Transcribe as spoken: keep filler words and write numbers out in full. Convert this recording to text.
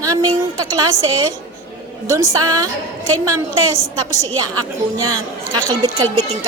Aming kaklase, doon sa kay Ma'am Tess, tapos iaako niya. Kakalbit-kalbitin.